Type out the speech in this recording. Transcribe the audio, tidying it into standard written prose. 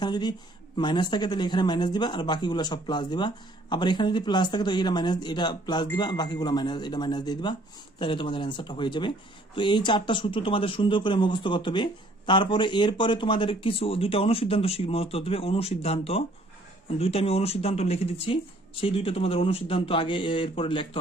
যদি মাইনাস থাকে তাহলে এখানে মাইনাস দিবা আর বাকিগুলো সব প্লাস দিবা। আবার এখানে যদি প্লাস থাকে তো এটা মাইনাস, এটা প্লাস দিবা, বাকিগুলো মাইনাস, এটা মাইনাস দিয়ে দিবা, তাহলে তোমাদের অ্যান্সারটা হয়ে যাবে। তো এই চারটা সূত্র তোমাদের সুন্দর করে মুখস্থ করতে হবে। তারপরে এরপরে তোমাদের কিছু দুইটা অনুসিদ্ধান্ত মুখস্থ করতে হবে। অনুসিদ্ধান্ত দুইটা আমি অনুসিদ্ধান্ত লিখে দিচ্ছি, সেই দুইটা তোমাদের অনুসিদ্ধান্ত আগে এরপরে লিখতে।